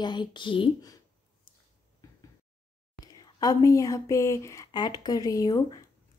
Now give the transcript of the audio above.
है घी। अब मैं यहाँ पे ऐड कर रही हूँ।